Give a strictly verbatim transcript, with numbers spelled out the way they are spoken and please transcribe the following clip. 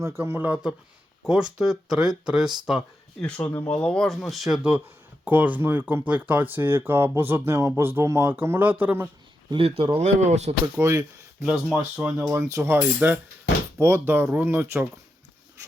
Акумулятор коштує три тисячі триста. І що немаловажно, ще до кожної комплектації, яка або з одним, або з двома акумуляторами, літр оливи ось такої для змащування ланцюга йде в подаруночок.